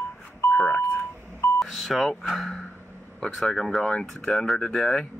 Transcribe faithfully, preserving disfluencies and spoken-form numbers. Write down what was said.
Correct. So, looks like I'm going to Denver today.